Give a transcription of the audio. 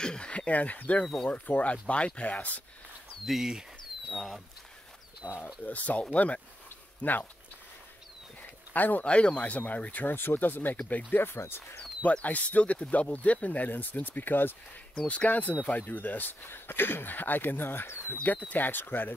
And therefore, I bypass the SALT limit. Now, I don't itemize on my return, so it doesn't make a big difference. But I still get the double dip in that instance because in Wisconsin, if I do this, I can get the tax credit.